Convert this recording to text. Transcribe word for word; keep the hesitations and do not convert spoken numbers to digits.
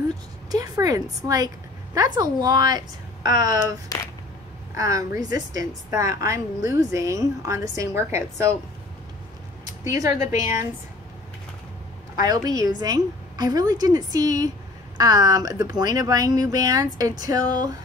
Huge difference. Like, that's a lot of um, resistance that I'm losing on the same workout. So these are the bands I will be using. I really didn't see um, the point of buying new bands until